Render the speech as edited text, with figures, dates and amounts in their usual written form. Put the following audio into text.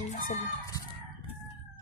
Sabi.